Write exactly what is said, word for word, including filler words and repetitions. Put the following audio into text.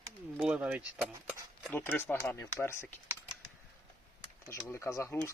Були навіть там до трьохсот грамів персиків. Теж велика загрузка.